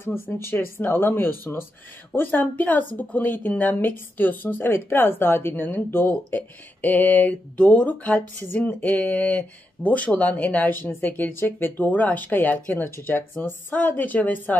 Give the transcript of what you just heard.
Hayatınızın içerisine alamıyorsunuz. O yüzden biraz bu konuyu dinlenmek istiyorsunuz. Evet, biraz daha dinlenin. Doğru kalp sizin boş olan enerjinize gelecek ve doğru aşka yelken açacaksınız. Sadece ve sadece.